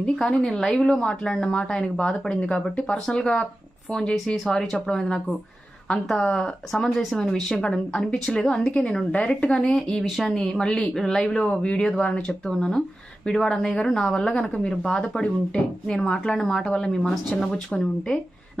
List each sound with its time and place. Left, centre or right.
0.0 s a woman's voice: centre
4.5 s a woman's voice: centre
7.5 s a woman's voice: centre
9.6 s a woman's voice: centre
17.7 s a woman's voice: centre